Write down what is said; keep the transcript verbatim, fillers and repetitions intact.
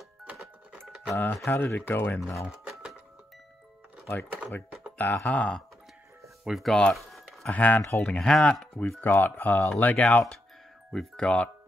Uh, how did it go in though? Like, like, aha. We've got a hand holding a hat. We've got a leg out. We've got